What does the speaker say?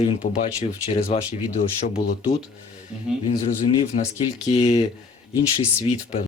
Він побачив через ваше відео, що було тут, він зрозумів, наскільки інший світ в певному.